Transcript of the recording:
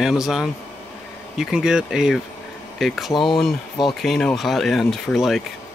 Amazon. You can get a clone Volcano Hotend for like